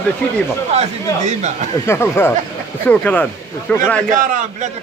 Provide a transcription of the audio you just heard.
ماشي ديما. سيدي ديما. يلا شكرا شكرا. بلاد الكرم، بلاد.